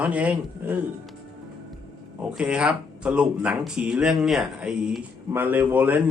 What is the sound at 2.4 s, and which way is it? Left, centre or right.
Speech, centre.